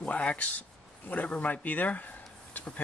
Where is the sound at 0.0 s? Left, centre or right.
Left.